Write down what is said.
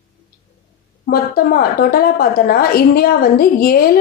மொத்தமாக டோட்டலாக பார்த்தோன்னா இந்தியா வந்து 7.